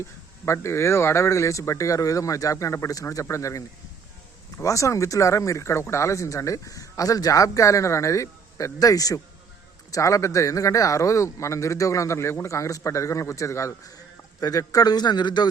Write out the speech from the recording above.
But ఏదో అడవిడిగా లేచి భట్టి గారు ఏదో మన జాబ్ క్యాలెండర్ పట్టిస్తున్నట్టు చెప్పడం జరిగింది. వాస్తవానికి మిత్రులారా, మీరు ఇక్కడ ఒకటి ఆలోచించండి. అసలు జాబ్ క్యాలెండర్ అనేది పెద్ద ఇష్యూ, చాలా పెద్ద. ఎందుకంటే ఆ రోజు మన నిరుద్యోగులందరూ లేకుండా కాంగ్రెస్ పార్టీ అధికారంలోకి వచ్చేది కాదు. ప్రతి ఎక్కడ చూసినా నిరుద్యోగ.